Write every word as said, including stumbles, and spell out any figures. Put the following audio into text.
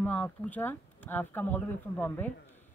Uh, Pooja. I've come all the way from Bombay.